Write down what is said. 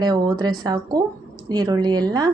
ಹೋದರೆ ಸಾಕು, ಈರುಳ್ಳಿ ಎಲ್ಲ.